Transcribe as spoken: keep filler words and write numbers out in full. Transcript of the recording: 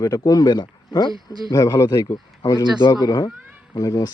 এটা কমবে না। হ্যাঁ জি, জি। ভাই, ভালো থাইকো, আমার জন্য দোয়া করো। হ্যাঁ, ওয়ালাইকুম।